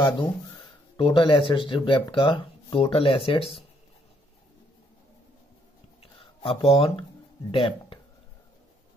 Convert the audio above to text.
दूं total assets to डेप्ट का, total assets upon डेप्ट।